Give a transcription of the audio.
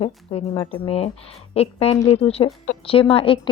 તો એની માટે મેં એક પેન લીધું છે, જેમાં એક